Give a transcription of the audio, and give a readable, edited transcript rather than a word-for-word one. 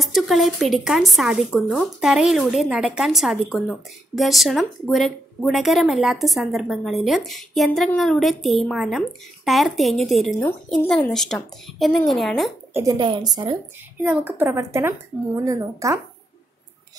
വസ്തുക്കളെ പിടിക്കാൻ സാധിക്കുന്നു, തറയിലൂടെ നടക്കാൻ സാധിക്കുന്നു. ഘർഷണം ഗുണകരമല്ലാത്ത സന്ദർഭങ്ങളിൽ യന്ത്രങ്ങളുടെ തേയ്മാനം, ടയർ തേഞ്ഞു തീരുന്നു, ഇന്ധനനഷ്ടം എന്നിങ്ങനെയാണ് ഇതിൻ്റെ ആൻസർ. ഇനി നമുക്ക് പ്രവർത്തനം 3 നോക്കാം.